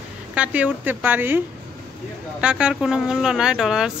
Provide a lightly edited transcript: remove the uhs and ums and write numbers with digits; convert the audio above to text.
কাটিয়ে উঠতে পারি। টাকার কোনো মূল্য নাই, ডলার।